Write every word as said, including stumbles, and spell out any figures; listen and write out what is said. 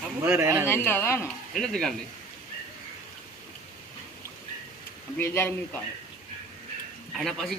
வேற என்ன? நல்லதானோ? என்னத்துக்காண்டி? அப்படி எல்லாரும் இருக்காங்க. ஆனா பசி.